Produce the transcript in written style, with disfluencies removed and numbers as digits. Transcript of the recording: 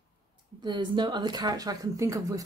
There's no other character I can think of with